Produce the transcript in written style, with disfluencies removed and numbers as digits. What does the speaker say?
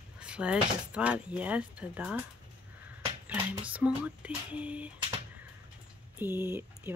Sledeća stvar jeste da pravimo smoothie. I